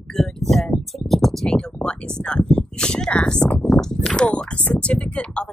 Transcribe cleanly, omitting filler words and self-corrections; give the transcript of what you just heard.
Good tincture to take and what is not. You should ask for a certificate of